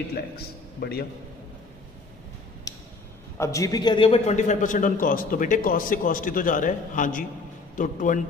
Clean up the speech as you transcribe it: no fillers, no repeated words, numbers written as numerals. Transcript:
8 lakhs, बढ़िया। अब GP क्या दिया हुआ है 25% ऑन कॉस्ट, तो बेटे कॉस्ट से कॉस्ट ही तो जा रहा है, हाँ जी, तो